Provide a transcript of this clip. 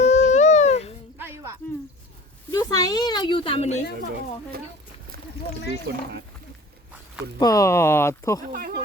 ได้อยู่อะ อยู่ไสเราอยู่ตามมันนี้ ดูคนหา ปอดโท